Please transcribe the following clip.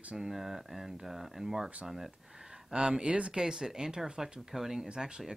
And marks on it. It is a case that anti-reflective coating is actually a